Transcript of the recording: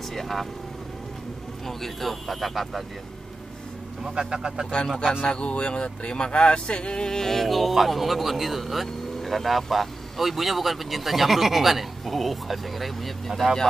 Ya. Oh gitu. Itu kata-kata dia. Cuma kata-kata bukan lagu yang terima kasih. Bukan, ngomongnya bukan gitu. Ya, kenapa? Oh, ibunya bukan pencinta Jamrud bukan ya? Bukan. Saya kira ibunya pencinta Kenapa?